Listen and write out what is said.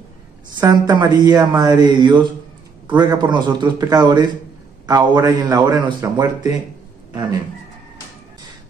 Santa María, Madre de Dios, ruega por nosotros pecadores, ahora y en la hora de nuestra muerte. Amén.